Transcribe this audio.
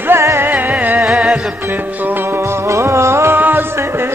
زہر پیتوسے۔